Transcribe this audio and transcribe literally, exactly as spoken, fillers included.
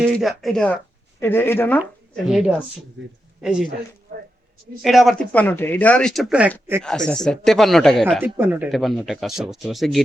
এইটা এটা এটা এটা না, এই যে এটা আছে, এই যে এটা, এটা আবার তিপ্পান্ন টাকা। এটার স্টেপটা এক এক। আচ্ছা আচ্ছা, তেপান্ন টাকা এটা। হ্যাঁ, তিপ্পান্ন টাকা। তেপান্ন টাকা। আচ্ছা, বুঝতে পারছি।